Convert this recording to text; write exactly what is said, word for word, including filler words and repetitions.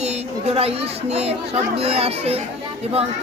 জোড়া ইলিশ নিয়ে সব নিয়ে আসে এবং।